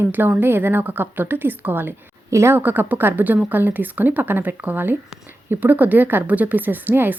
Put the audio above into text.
ఇంట్లో ఉండే ఏదైనా ఒక కప్ తోటి తీసుకోవాలి. ఇలా ఒక కప్పు కర్బూజా ముక్కల్ని తీసుకొని పక్కన పెట్టుకోవాలి. ఇప్పుడు కొద్దిగా కర్బూజా పీసెస్ని ఐస్